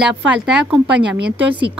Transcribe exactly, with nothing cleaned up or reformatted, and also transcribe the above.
La falta de acompañamiento del psicólogo.